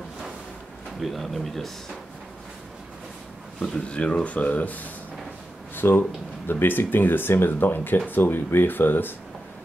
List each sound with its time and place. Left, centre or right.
1.0 s speech: centre
3.9 s speech: left
5.8 s speech: left